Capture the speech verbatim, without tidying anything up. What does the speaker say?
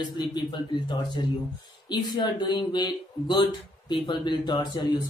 People will torture you. If you are doing good, people will torture you.